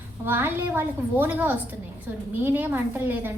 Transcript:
వాళ్ళే వాళ్ళకి ఓన్గా వస్తున్నాయి. సో నేనేం అంటలేదండి.